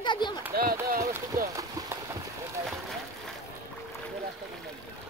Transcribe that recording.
দাও দাও অবশ্যই দাও।